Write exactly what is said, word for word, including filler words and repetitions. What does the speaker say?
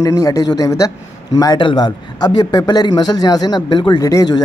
Attach होते हैं with mitral valve. अब ये पेपिलरी मसल्स यहाँ से ना बिल्कुल डिटेच हो जाएंगे।